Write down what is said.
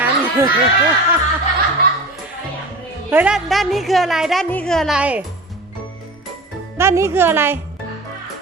เฮ้ยด้านนี้คืออะไร ด้านนี้คืออะไร ด้านนี้คืออะไร